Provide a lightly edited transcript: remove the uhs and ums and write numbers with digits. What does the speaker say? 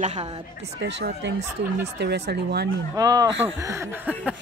Lahat. Special thanks to Miss Teresa Liwanin. Oh.